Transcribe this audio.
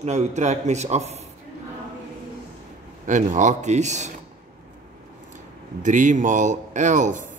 Nou, hoe trek mens af? In hakies. 3 maal 11.